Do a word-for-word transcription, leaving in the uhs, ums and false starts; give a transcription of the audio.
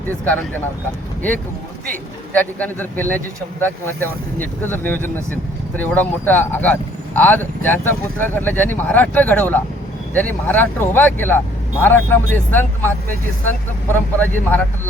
तेच कारण देणार का? एक मूर्ती त्या ठिकाणी जर पेलण्याची क्षमता किंवा त्यावरती नेटकं जर नियोजन नसेल तर एवढा मोठा आघात. आज ज्यांचा पुतळा घडला, ज्यांनी महाराष्ट्र घडवला, ज्यांनी महाराष्ट्र उभा केला, महाराष्ट्रामध्ये संत महात्म्याची संत परंपरा जी महाराष्ट्राला.